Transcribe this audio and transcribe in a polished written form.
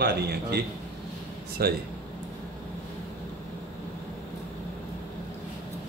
Clarinho aqui. Isso aí.